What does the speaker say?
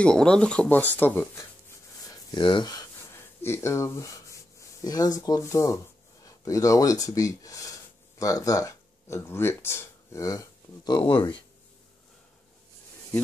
When I look at my stomach, yeah, it has gone down. But you know, I want it to be like that and ripped, yeah. But don't worry.